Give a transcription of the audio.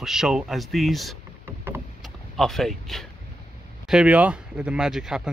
For show, as these are fake. Here we are where the magic happens.